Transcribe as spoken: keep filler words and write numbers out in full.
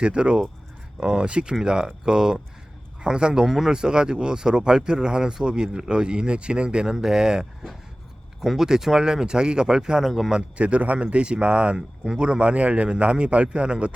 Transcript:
제대로 어, 시킵니다. 그 항상 논문을 써가지고 서로 발표를 하는 수업이 진행되는데 공부 대충 하려면 자기가 발표하는 것만 제대로 하면 되지만 공부를 많이 하려면 남이 발표하는 것도.